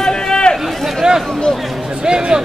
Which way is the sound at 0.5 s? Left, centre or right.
Centre.